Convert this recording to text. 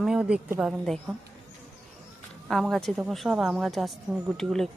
আমেও দেখতে পাবেন। দেখুন আম গাছে, দেখুন সব আম গাছ আস্তে গুটিগুলো।